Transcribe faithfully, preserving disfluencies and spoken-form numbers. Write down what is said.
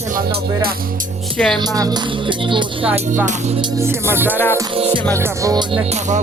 Siema nowy rap, siema bity tutaj wam. Siema za rap, siema za wolne kawałki.